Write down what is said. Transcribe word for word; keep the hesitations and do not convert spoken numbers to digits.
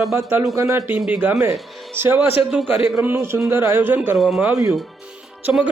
તાલુકાના ટીંબી ગામે સેવા સેતુ કાર્યક્રમનું સુંદર આયોજન કરવામાં આવ્યું. સમગ્ર.